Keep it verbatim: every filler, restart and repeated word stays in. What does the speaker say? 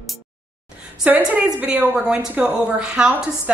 So in today's video, we're going to go over how to study.